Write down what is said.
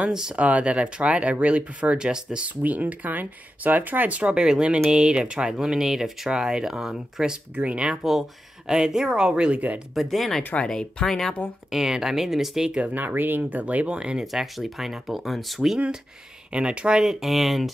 Ones that I've tried, I really prefer just the sweetened kind. So I've tried strawberry lemonade, I've tried lemonade, I've tried crisp green apple. They were all really good. But then I tried a pineapple, and I made the mistake of not reading the label, and it's actually pineapple unsweetened. And I tried it, and